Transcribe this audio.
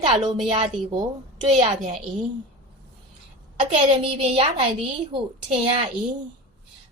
တာလို့မရသည်ကို တွေ့ရပြန်၏။အကယ်ဒမီပင်ရနိုင်သည်ဟုထင်ရ၏။